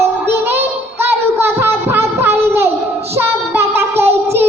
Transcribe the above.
দিনেই কারু কথার ধার ধারি নেই, সব বেটাকেই।